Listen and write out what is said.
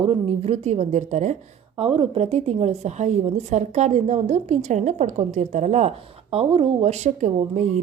ಅವರು ನಿವೃತ್ತಿ ಹೊಂದಿರ್ತಾರೆ. ಅವರು ಪ್ರತಿ ತಿಂಗಳು ಸಹ ಈ ಒಂದು ಸರ್ಕಾರದಿಂದ ಒಂದು ಪಿಂಚಣಿನ ಪಡ್ಕೊತಿರ್ತಾರಲ್ಲ, ಅವರು ವರ್ಷಕ್ಕೆ ಒಮ್ಮೆ ಈ.